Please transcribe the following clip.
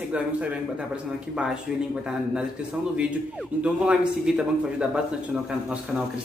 Segue lá no Instagram que vai estar aparecendo aqui embaixo e o link vai estar na descrição do vídeo. Então vão lá me seguir, tá bom? Que vai ajudar bastante o nosso canal crescer.